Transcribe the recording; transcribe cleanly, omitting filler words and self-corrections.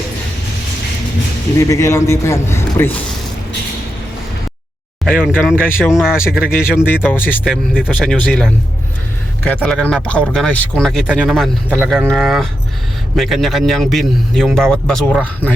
Binibigay lang dito yan, free. Ayun, ganun guys yung segregation dito, system dito sa New Zealand. Kaya talagang napaka-organize. Kung nakita nyo naman, talagang may kanya-kanyang bin yung bawat basura na.